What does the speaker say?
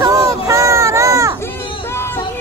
구속하라!